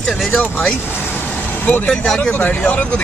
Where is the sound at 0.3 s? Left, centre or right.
Left.